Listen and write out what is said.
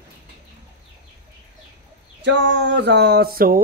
Cho do số.